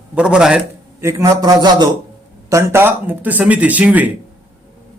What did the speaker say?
बरोबर आहेत एकनाथराव जाधव, तंटा मुक्ती समिती, शिंगवे.